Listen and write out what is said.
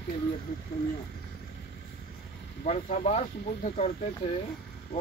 के लिए भिक्षुनियाँ। वर्षावास बुद्ध करते थे।